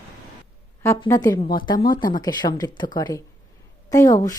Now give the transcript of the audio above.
আপনাদের মতামত আমাকে সমৃদ্ধ করে, তাই অবশ্যই।